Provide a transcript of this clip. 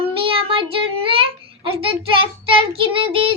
আমি আমার জন্য একটা ট্রাক্টর কিনে।